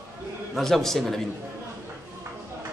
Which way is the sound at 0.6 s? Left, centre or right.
Centre.